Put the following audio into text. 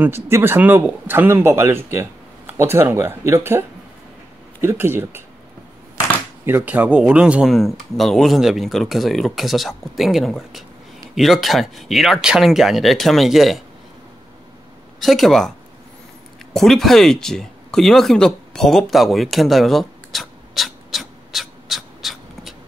니플 잡는 법 알려줄게. 어떻게 하는 거야? 이렇게? 이렇게지, 이렇게. 이렇게 하고 오른손, 난 오른손잡이니까 이렇게 해서 자꾸 당기는 거야, 이렇게. 이렇게 하는 게 아니라 이렇게 하면 이게 생각해봐. 고립하여 있지. 이만큼이 더 버겁다고. 이렇게 한다면서 착, 착, 착, 착, 착, 착.